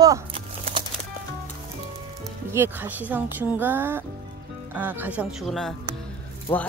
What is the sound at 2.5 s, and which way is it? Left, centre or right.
Speech, centre.